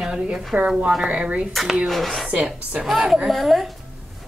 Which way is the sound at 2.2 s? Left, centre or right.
Right.